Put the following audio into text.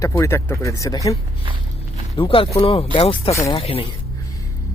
এটা পরিত্যক্ত করে দিচ্ছে, দেখেন ঢুকার কোনো ব্যবস্থা তারা রাখেনি।